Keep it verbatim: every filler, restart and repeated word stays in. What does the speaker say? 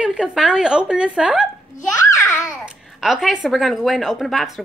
We can finally open this up? Yeah! Okay, so we're gonna go ahead and open the box.